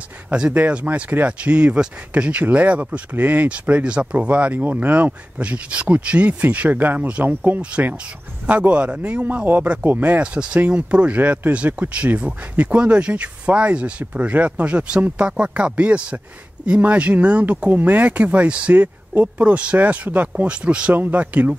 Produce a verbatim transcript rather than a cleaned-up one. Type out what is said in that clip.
As ideias mais criativas que a gente leva para os clientes, para eles aprovarem ou não, para a gente discutir, enfim, chegarmos a um consenso. Agora, nenhuma obra começa sem um projeto executivo. E quando a gente faz esse projeto, nós já precisamos estar com a cabeça imaginando como é que vai ser o processo da construção daquilo.